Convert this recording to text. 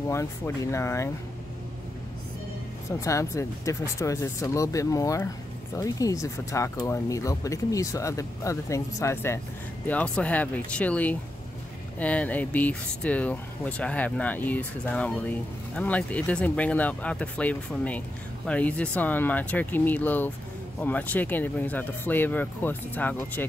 $1.49. Sometimes at different stores it's a little bit more. So you can use it for taco and meatloaf, but it can be used for other things besides that. They also have a chili and a beef stew, which I have not used because I don't like it. Doesn't bring enough out the flavor for me. But I use this on my turkey meatloaf or my chicken. It brings out the flavor. Of course, the taco chicken.